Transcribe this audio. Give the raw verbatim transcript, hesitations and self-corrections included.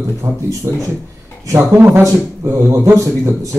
pe fapte istorice. Și acum îmi face o deosebită plăcere.